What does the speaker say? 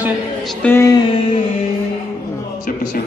Stay. Все, спасибо.